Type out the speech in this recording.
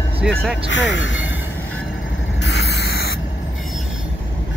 CSX train.